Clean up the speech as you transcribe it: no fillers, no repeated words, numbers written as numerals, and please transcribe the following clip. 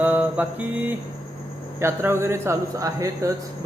बाकी यात्रा वगैरे चालूच आहेतच.